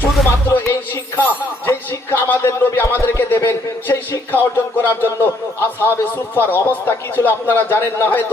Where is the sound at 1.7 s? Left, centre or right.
Left.